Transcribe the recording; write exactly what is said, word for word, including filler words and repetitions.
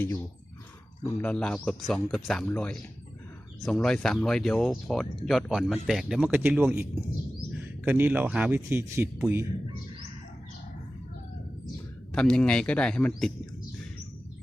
อยู่ รุ่นราวๆเกือบสองเกือบสามร้อย สองร้อยสามร้อยเดี๋ยวพอยอดอ่อนมันแตกเดี๋ยวมันก็จะร่วงอีก ก็นี้เราหาวิธีฉีดปุ๋ย ทำยังไงก็ได้ให้มันติด